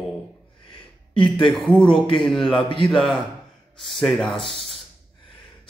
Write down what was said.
Y te juro que en la vida serás.